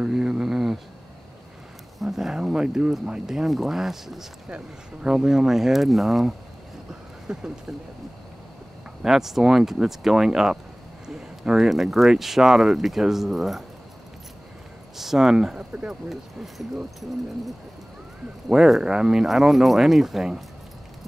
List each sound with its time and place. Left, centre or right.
0.0 s a sound: centre
2.0 s speech: centre
6.9 s a sound: centre
9.0 s speech: centre
15.0 s speech: centre
16.1 s speech: centre
18.5 s speech: centre